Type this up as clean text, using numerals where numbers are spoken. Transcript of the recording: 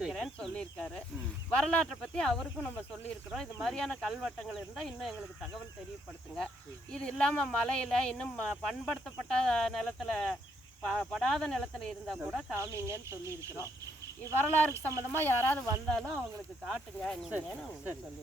வைக்கிறேன்னு சொல்லியிருக்காரு. வரலாற்றை பற்றி அவருக்கும் நம்ம சொல்லியிருக்கிறோம். இது மாதிரியான கல்வட்டங்கள் இருந்தால் இன்னும் எங்களுக்கு தகவல் தெரியப்படுத்துங்க. இது இல்லாமல் மலையில் இன்னும் பண்படுத்தப்பட்ட நிலத்துல படாத நிலத்துல இருந்தால் கூட காமிங்கன்னு சொல்லியிருக்கிறோம். வரலாறுக்கு சம்மந்தமாக யாராவது வந்தாலும் அவங்களுக்கு காட்டுங்க நீங்கன்னு சொல்லி.